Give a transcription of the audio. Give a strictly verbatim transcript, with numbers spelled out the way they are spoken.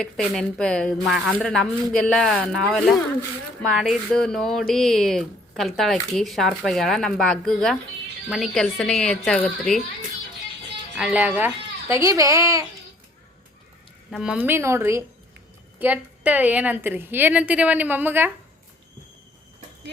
ನೆನಪು ಮಾ ಅಂದ್ರೆ ನಮಗೆಲ್ಲ ನಾವೆಲ್ಲ ಮಾಡಿದ್ದು ನೋಡಿ ಕಲ್ತಾಳಕ್ಕಿ, ಶಾರ್ಪ್ ಆಗ್ಯಾಳ. ನಮ್ಮ ಬಾಗ್ಗ ಮನೆ ಕೆಲಸನೇ ಹೆಚ್ಚಾಗತ್ತೆ ರೀ ಹಳ್ಳ್ಯಾಗ. ತೆಗಿಬೇ. ನಮ್ಮ ಮಮ್ಮಿ ನೋಡ್ರಿ, ಕೆಟ್ಟ ಏನಂತೀರಿ ಏನಂತೀರಿವ ನಿಮ್ಮ ಅಮ್ಮಗ?